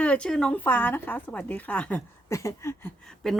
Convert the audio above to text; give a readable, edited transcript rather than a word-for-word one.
ชื่อน้องฟ้านะคะ สวัสดีค่ะ เป็น